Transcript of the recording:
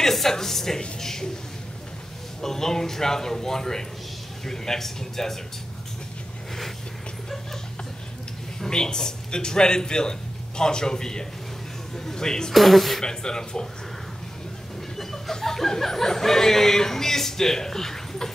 To set the stage. A lone traveler wandering through the Mexican desert meets the dreaded villain, Pancho Villa. Please watch the events that unfold. Hey, mister.